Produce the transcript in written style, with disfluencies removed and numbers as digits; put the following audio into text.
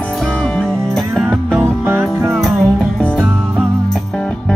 Snowing and I know my car won't start.